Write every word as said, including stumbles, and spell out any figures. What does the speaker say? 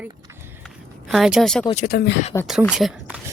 હા, જોઈ શકો છો તમે, બાથરૂમ છે.